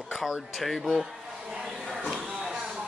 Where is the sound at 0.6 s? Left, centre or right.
Centre.